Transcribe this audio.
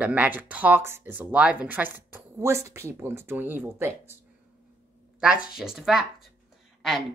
That magic talks, is alive, and tries to twist people into doing evil things. That's just a fact. And